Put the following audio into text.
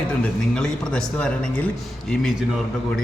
നിങ്ങൾ ഈ പ്രദേശത്ത് വരണമെങ്കിൽ ഈ മിജുനൂറിന്റെ കൂടി.